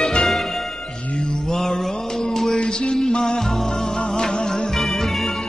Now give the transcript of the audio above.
You are always in my heart.